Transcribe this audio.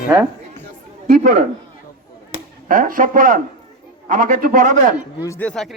হ্যাঁ, কি পড়ান? হ্যাঁ, সব পড়ান। আমাকে একটু পড়াবেন? ঘুষ দিয়ে চাকরি।